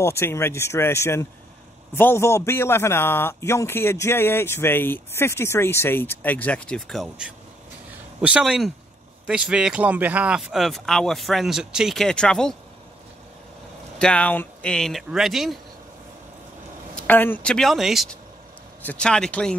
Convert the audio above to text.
14 registration, Volvo B11R Jonckheere JHV 53 seat executive coach. We're selling this vehicle on behalf of our friends at TK Travel down in Reading, and to be honest, it's a tidy clean